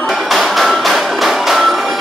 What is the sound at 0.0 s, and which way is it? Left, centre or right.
Music, centre.